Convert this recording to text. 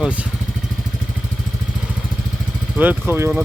Ось. Випхав його на.